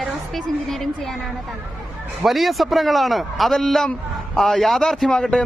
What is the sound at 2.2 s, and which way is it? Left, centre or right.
A woman's voice, centre.